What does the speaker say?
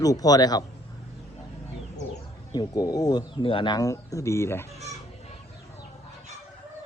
ลูกพ่อได้ครับ ฮิวโก้โอ้เนื้อหนังดีเลย